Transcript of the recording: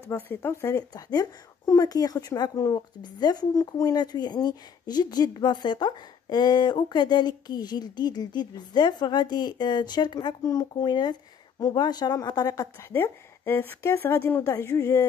بسيطة وسريع التحضير وما كياخذش معكم الوقت بزاف، ومكوناته يعني جد جد بسيطة، وكذلك كيجي لذيذ لذيذ بزاف. غادي نشارك معكم المكونات مباشرة مع طريقه التحضير. في كاس غادي نوضع جوج.